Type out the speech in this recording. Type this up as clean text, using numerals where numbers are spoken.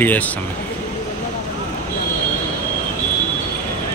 है इस समय।